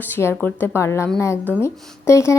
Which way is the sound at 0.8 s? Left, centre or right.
Left.